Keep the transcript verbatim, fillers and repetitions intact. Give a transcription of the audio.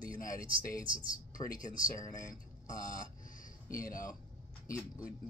The United States. It's pretty concerning. Uh, you know, you, we,